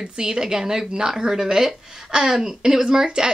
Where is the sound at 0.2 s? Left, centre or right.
Right.